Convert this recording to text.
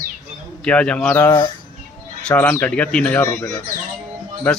कि आज हमारा चालान कट गया 3000 रुपये का। बस।